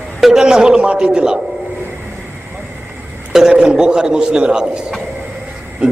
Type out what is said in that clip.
এটার নাম হলো মাটিতে লাভ। এ দেখেন বুখারী মুসলিমের হাদিস।